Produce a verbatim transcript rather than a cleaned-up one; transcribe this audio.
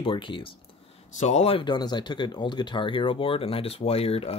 Keyboard keys. So all I've done is I took an old Guitar Hero board and I just wired uh,